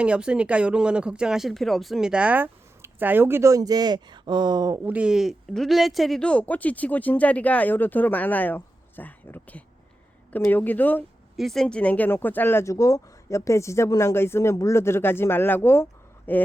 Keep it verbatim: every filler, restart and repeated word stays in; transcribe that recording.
없으니까 요런 거는 걱정하실 필요 없습니다. 자, 여기도 이제 어 우리 룰레 체리도 꽃이 지고 진 자리가 요로 더러 많아요. 자, 요렇게. 그러면 여기도 일 센티미터 남겨놓고 잘라주고, 옆에 지저분한 거 있으면 물러 들어가지 말라고. 예.